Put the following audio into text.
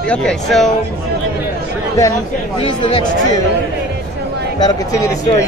Okay, so then these are the next two. That'll continue the story.